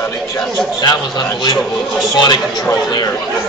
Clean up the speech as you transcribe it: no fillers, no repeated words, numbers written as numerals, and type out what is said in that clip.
That was unbelievable. Body control there.